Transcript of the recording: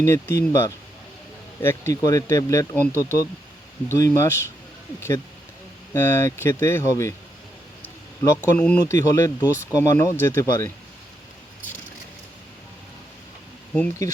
দিনে তিনবার একটি করে ট্যাবলেট অন্তত 2 মাস খেতে হবে। লক্ষণ উন্নতি হলে ডোজ কমানো যেতে পারে। হুমকির।